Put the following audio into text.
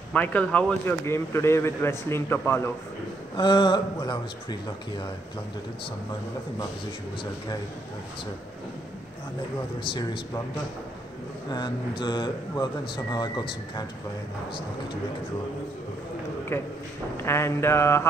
Michael, how was your game today with Veselin Topalov? Well, I was pretty lucky. I blundered at some moment. I think my position was okay, but I made rather a serious blunder. And, well, then somehow I got some counterplay and I was lucky to make a draw. Okay. And how